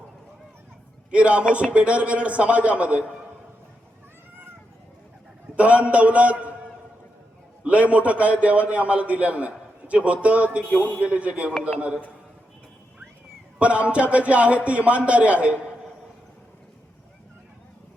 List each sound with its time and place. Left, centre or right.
1.1 s a man's voice: right
5.5 s a man's voice: right
7.6 s a man's voice: right
10.7 s a man's voice: left
11.0 s a man's voice: right
13.6 s a man's voice: right